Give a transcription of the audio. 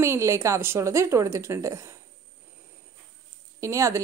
മീനിലേക്ക് ആവശ്യമുള്ളത് ഇട്ട് കൊടുത്തിട്ടുണ്ട്. ഇനി അതിൽ